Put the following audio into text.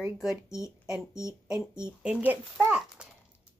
Very good eat and eat and eat and get fat.